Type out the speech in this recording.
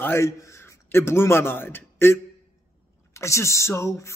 It blew my mind. It's just so